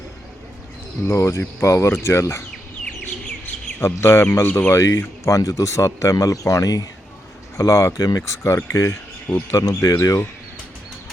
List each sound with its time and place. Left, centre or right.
1.0 s speech: left
3.8 s speech: left
7.5 s speech: left